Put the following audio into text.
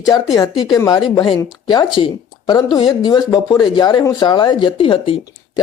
વિચારતી હતી કે મારી બહેન ક્યાં છે? પરંતુ એક દિવસ બપોરે જ્યારે હું શાળાએ જતી હતી.